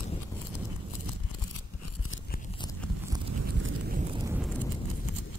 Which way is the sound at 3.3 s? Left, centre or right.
Right.